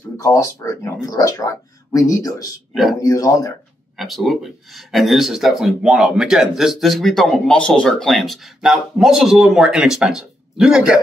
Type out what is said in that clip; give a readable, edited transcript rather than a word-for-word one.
Food costs for, you know, for the restaurant. We need those. You know, we need those on there. Absolutely. And this is definitely one of them. Again, this can be done with mussels or clams. Now, mussels are a little more inexpensive. You can get